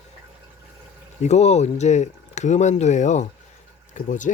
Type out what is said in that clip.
이거 이제 그 만두예요. 그 뭐지?